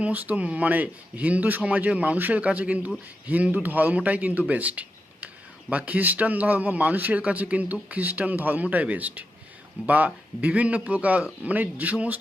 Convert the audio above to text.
সমস্ত মানে হিন্দু সমাজের মানুষের কাছে কিন্তু হিন্দু ধর্মটাই কিন্তু বেস্ট, বা খ্রিস্টান ধর্ম মানুষের কাছে কিন্তু খ্রিস্টান ধর্মটাই বেস্ট, বা বিভিন্ন প্রকার মানে যে সমস্ত।